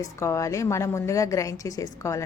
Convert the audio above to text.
చేసుకోవాలి. మనం ముందుగా గ్రైండ్ చేసేసుకోవాలి.